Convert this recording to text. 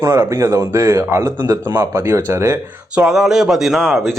அப்படிங்கிறத வந்து அழுத்தம் திருத்தமாக பதிய வச்சார். ஸோ அதாலே பார்த்தீங்கன்னா விஜய்.